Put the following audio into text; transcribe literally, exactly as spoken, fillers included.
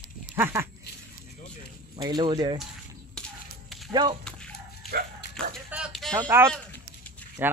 May loader. Yo! Shout out! Yan.